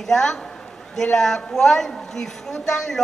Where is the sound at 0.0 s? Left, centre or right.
Centre.